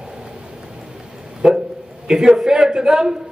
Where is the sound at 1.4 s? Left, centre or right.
Centre.